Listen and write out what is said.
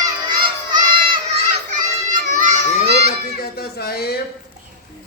એવું નથી કહેતા સાહેબ.